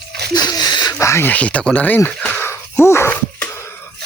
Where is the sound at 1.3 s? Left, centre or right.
Centre.